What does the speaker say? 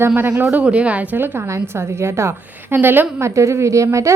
മരങ്ങളോട് കൂടിയ കാഴ്ചകൾ കാണാൻ സാധിക്കും കേട്ടോ. എന്തായാലും മറ്റൊരു വീഡിയോയുമായിട്ട്.